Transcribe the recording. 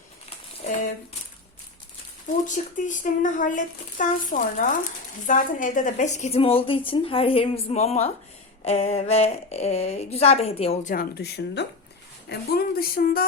Bu çıktı işlemini hallettikten sonra zaten evde de 5 kedim olduğu için her yerimiz mama ve güzel bir hediye olacağını düşündüm. Bunun dışında.